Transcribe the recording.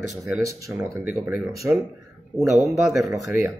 Redes sociales son un auténtico peligro, son una bomba de relojería.